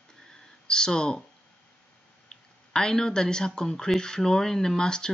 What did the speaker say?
So I know that it's a concrete floor in the master